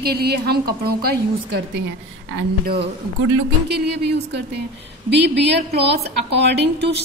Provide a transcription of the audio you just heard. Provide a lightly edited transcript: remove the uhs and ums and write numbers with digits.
के लिए हम कपड़ों का यूज करते हैं and good looking के लिए भी यूज करते हैं। We wear clothes according to